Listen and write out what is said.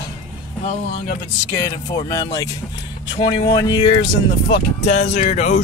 How long I've been skating for, man? Like 21 years in the fucking desert, ocean.